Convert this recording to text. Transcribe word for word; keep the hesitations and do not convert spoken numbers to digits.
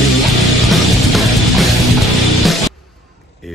Et